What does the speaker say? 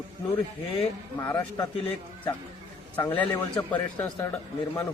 उटनूर हे महाराष्ट्रातील एक चांगल्या लेवलचं पर्यटन स्थळ निर्माण.